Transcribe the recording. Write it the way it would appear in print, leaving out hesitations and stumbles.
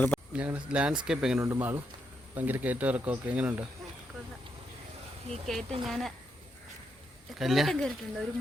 ഞങ്ങളുടെ ലാൻഡ്സ്കേപ്പ് എങ്ങനെയുണ്ട് മാളു? ഭയങ്കര കയറ്റം ഇറക്കമൊക്കെ എങ്ങനെയുണ്ട്? ഈ കയറ്റം ഞാൻ കല്യാണം കയറിയിട്ടുണ്ട് ഒരു.